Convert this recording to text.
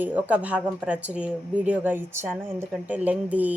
ఒక భాగం వీడియోగా ఇచ్చాను, ఎందుకంటే లెంగ్ది.